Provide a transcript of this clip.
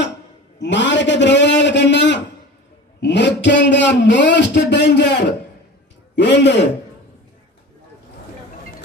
మారక ద్రవ్యాల కన్నా ముఖ్యంగా మోస్ట్ డేంజర్ ఏంటి?